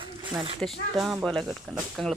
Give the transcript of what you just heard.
നിലത്ത് ഇഷ്ടം പോലെ കിടക്കുന്നുണ്ട്. ഒക്കെ നിങ്ങൾ.